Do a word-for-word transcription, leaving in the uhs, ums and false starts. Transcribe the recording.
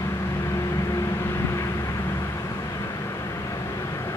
(no speech)